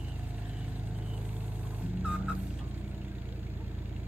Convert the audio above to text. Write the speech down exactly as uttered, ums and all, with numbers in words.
(no speech)